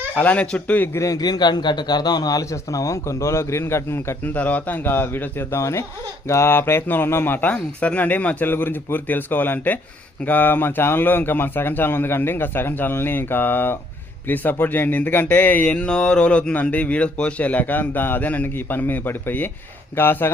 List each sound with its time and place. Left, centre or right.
0.2 s speech: centre
0.9 s a man's voice: left
2.4 s a man's voice: left
4.2 s speech: left